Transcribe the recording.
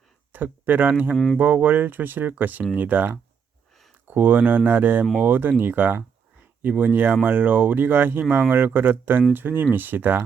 특별한 행복을 주실 것입니다. 구원의 날에 모든 이가 이분이야말로 우리가 희망을 걸었던 주님이시다.